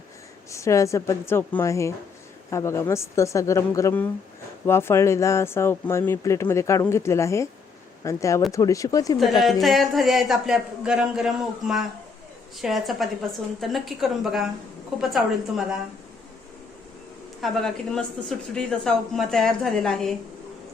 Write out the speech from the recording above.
शिळ्या चपातीचा उपमा आहे. हा बघा, मस्त असा गरम गरम वाफळलेला असा उपमा मी प्लेटमध्ये काढून घेतलेला आहे आणि त्यावर थोडीशी कोथिंबीर टाकली. तर तयार झाले आहेत आपल्या गरम गरम उपमा शिळ्या चपातीपासून. तर नक्की करून बघा, खूपच आवडेल तुम्हाला. हा बघा, किती मस्त सुटसुटीत असा उपमा तयार झालेला आहे.